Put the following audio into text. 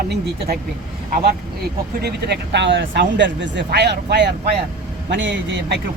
Warning দিতে থাকবে। আবার এই ককপিটের ভিতরে একটা সাউন্ড আসবে যে fire fire fire, মানে যে মাইক্রো।